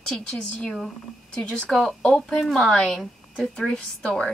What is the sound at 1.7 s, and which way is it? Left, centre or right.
A woman's voice, centre.